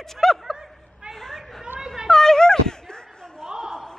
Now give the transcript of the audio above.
I heard the noise. I heard.